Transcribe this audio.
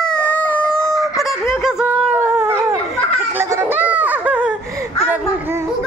Padat ngel kaso. Tikla.